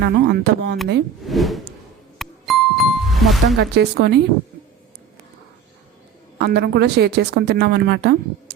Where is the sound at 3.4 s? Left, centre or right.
Right.